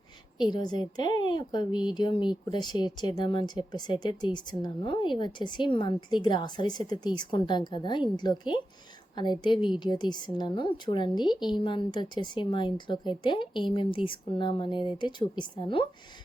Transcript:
ఈరోజైతే ఒక వీడియో మీకు కూడా షేర్ చేద్దామని చెప్పేసి అయితే తీస్తున్నాను. ఇవి వచ్చేసి మంత్లీ గ్రాసరీస్ అయితే తీసుకుంటాం కదా ఇంట్లోకి, అదైతే వీడియో తీస్తున్నాను చూడండి. ఈ మంత్ వచ్చేసి మా ఇంట్లోకి అయితే ఏమేమి తీసుకున్నాం అనేది అయితే చూపిస్తాను.